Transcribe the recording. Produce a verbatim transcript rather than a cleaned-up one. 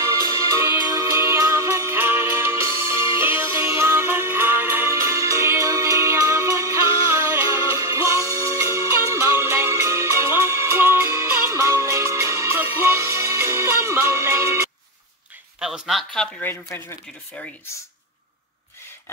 Peel the avocado, peel the avocado, peel the avocado. Guacamole, guac, guacamole, guacamole. That was not copyright infringement due to fair use.